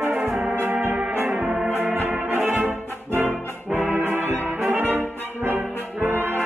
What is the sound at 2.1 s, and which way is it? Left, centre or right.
Brass instrument, right.